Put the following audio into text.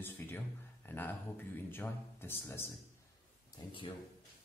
This video, and I hope you enjoy this lesson. Thank you.